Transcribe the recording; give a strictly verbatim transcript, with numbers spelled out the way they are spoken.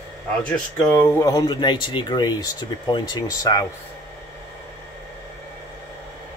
I'll just go a hundred and eighty degrees to be pointing south.